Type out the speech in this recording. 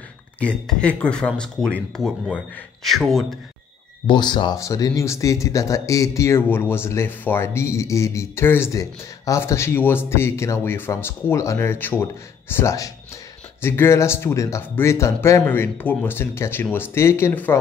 Get taken from school in Portmore, throat bust off. So the news stated that an 8-year-old was left for DEAD Thursday after she was taken away from school and her throat slashed. The girl, a student of Brayton Primary in Portmore, St. Catherine, was taken from